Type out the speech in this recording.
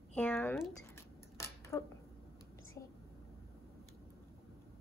And, oh, see.